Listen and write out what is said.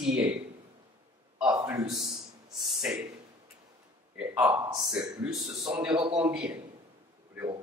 Qui est A plus C et A C plus, ce sont des recombinés. Les